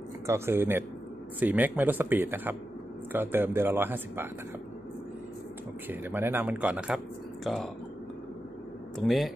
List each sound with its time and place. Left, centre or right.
0.3 s speech: centre
5.9 s speech: centre
8.9 s speech: centre